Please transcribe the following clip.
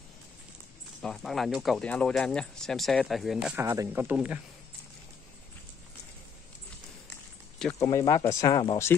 Rồi, bác nào nhu cầu thì alo cho em nhé. Xem xe tại huyện Đắk Hà, tỉnh Kon Tum nhé. Trước có mấy bác ở xa bảo ship.